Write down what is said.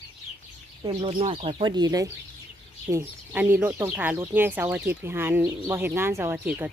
เต็มรถน้อยข่อยพอดีเลย นี่ อันนี้รถตรงถารถใหญ่เสาร์อาทิตย์พี่หานบ่เห็นงานเสาร์อาทิตย์ก็